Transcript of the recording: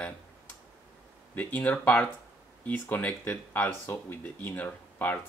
The inner part is connected also with the inner part.